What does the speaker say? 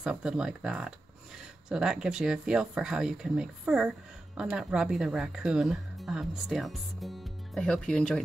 Something like that. So that gives you a feel for how you can make fur on that Robbie the Raccoon stamps. I hope you enjoyed.